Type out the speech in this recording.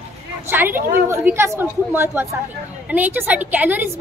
शारीरिक विकास पण खूप महत्त्वाचा आहे आणि याच्यासाठी कॅलरीज.